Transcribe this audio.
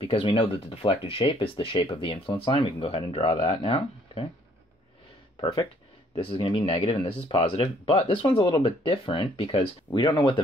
Because we know that the deflected shape is the shape of the influence line, we can go ahead and draw that now. Okay, perfect. This is going to be negative and this is positive, but this one's a little bit different because we don't know what the